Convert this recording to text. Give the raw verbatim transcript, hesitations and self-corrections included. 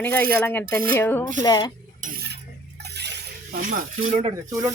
പണി കഴിയോളം അങ്ങനെ തന്നെയാവും അല്ലേ? അമ്മ ചൂലോണ്ട് എടുക്ക, ചൂലോണ്ട്.